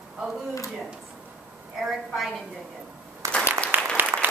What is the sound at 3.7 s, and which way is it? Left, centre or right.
Applause, right.